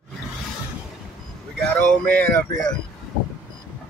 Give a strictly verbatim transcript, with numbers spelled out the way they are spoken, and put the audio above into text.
We got old man up here.